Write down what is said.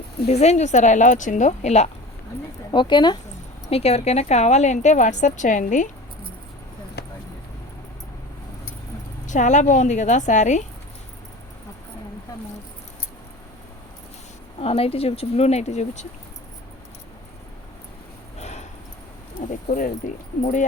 Design చూసారా ఎలా వచ్చిందో ఇలా. ఓకేనా? మీకు ఎవరికైనా కావాలి అంటే వాట్సాప్ చేయండి. చాలా బాగుంది కదా శారీ. ఆ నైటీ చూపించు, బ్లూ నైటీ చూపించు. అది ఎక్కువ రేటు 3.